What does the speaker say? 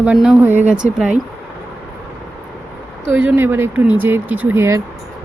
বান্নাও হয়ে গেছে প্রায়, তো ওই জন্য এবার একটু নিজের কিছু হেয়ার।